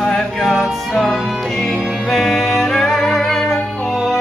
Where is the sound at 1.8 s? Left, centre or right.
Centre.